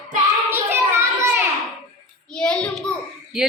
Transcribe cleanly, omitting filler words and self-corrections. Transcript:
எலும்பு.